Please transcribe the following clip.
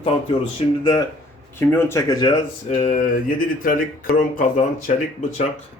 Tanıtıyoruz. Şimdi de kimyon çekeceğiz. 7 litrelik krom kazan, çelik bıçak.